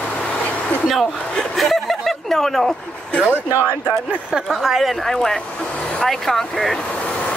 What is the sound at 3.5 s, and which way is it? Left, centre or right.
Speech, right.